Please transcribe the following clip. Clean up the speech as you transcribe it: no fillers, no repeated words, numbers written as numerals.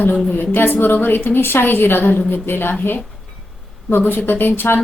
घालून घेऊया. त्याचबरोबर इथे मी शाही जिरा घालून घेतलेला आहे. बघू शकता ते छान.